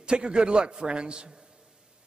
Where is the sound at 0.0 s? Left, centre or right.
Right.